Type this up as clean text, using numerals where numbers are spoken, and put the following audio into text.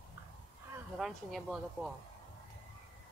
Раньше не было такого.